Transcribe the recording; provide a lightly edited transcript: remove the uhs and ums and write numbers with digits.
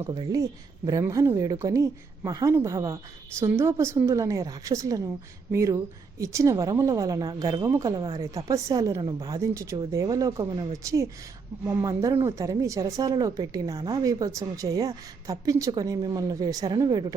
వెళ్ళి బ్రహ్మను వేడుకొని, మహానుభావ, సుందోపసుందులనే రాక్షసులను మీరు ఇచ్చిన వరముల వలన గర్వము కలవారే తపస్శాలులను బాధించుచు దేవలోకమున వచ్చి మమ్మందరును తరిమి చెరసాలలో పెట్టి నానా బీభత్సము చేయ తప్పించుకొని మిమ్మల్ని శరణు వేడుట.